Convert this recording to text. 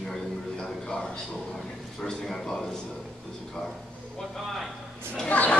I didn't really have a car, so the first thing I bought is a car. What kind?